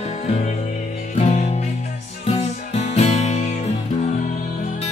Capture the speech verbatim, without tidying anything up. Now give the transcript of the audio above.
Beta susah.